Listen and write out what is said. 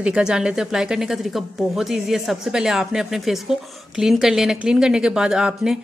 तरीका जान लेते हैं। अप्लाई करने का तरीका बहुत ईजी है। सबसे पहले आपने अपने फेस को क्लीन कर लेना। क्लीन करने के बाद आपने।